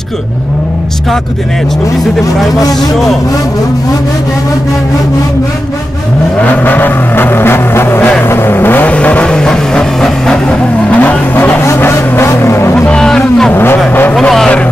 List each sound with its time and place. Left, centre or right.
6.4 s vehicle: left
8.9 s vehicle: centre; by 12.7 s left
12.7 s vehicle: centre
13.5 s vehicle: left